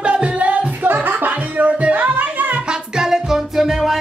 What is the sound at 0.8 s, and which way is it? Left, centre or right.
Music, right.